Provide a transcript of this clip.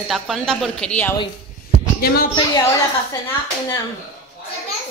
Cuánta porquería hoy. Ya hemos pedido ahora para cenar una.